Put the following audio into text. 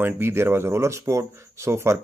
Point B there was a roller support. So for